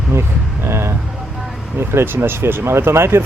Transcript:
Niech leci na świeżym. Ale to najpierw.